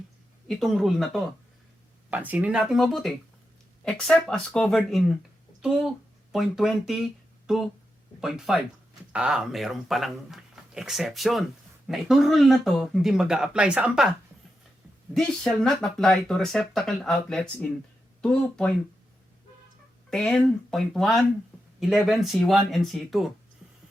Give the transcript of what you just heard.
Itong rule na to. Pansinin natin mabuti. Except as covered in 2.20, 2.5. Ah, meron palang exception na itong rule na to hindi mag apply. Saan pa? This shall not apply to receptacle outlets in 2.10.1, 11, C1, and C2.